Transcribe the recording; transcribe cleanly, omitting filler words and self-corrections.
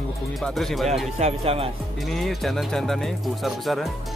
Hubungi Pak Tris nih, Pak Tris. Ya, bisa, bisa, Mas. Ini jantan-jantan nih besar-besar ya.